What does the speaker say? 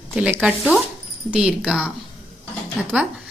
ತಲೆಕಟ್ಟು ದೀರ್ಘ ಅಥವಾ.